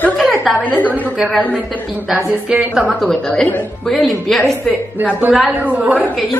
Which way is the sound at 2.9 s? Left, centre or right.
Centre.